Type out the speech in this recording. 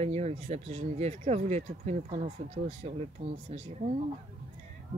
Espagnole qui s'appelait Geneviève, qui a voulu à tout prix nous prendre en photo sur le pont de Saint-Girons.